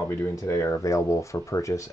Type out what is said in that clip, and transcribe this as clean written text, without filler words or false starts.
I'll be doing today are available for purchase.